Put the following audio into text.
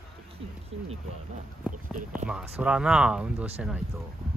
筋肉はな、落ちてるから。まあそらな、運動してないと。